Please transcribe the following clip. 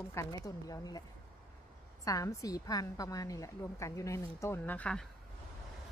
วมกันในต้นเดียวนี่แหละ 3-4 พันประมาณนี้แหละ รวมกันอยู่ในหนึ่งต้นนะคะ